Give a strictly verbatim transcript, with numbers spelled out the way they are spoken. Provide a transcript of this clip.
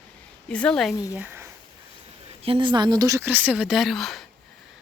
І зелені є. Я не знаю, ну дуже красиве дерево.